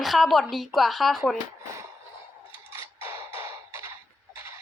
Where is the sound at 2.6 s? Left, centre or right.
Right.